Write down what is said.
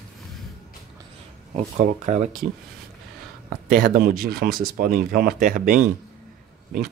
Vou colocar ela aqui. A terra da mudinha, como vocês podem ver, é uma terra bem, bem